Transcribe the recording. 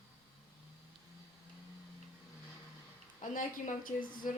A na jakim aucie jest?